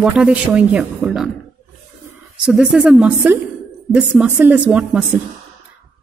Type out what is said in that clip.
What are they showing here? Hold on. So this is a muscle. This muscle is what muscle?